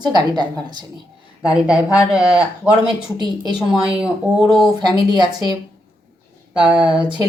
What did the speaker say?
গাড়ির ড্রাইভার আসেনি। গাড়ির ড্রাইভার গরমের ছুটি, এই সময় ওরও ফ্যামিলি আছে, তা ছেলে।